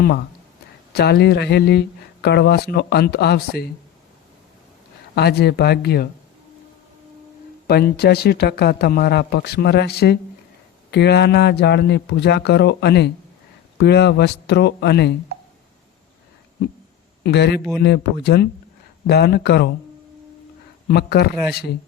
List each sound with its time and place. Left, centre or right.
0.9 s speech: left
5.1 s speech: left
7.7 s speech: left
17.2 s speech: left
20.8 s a man's voice: left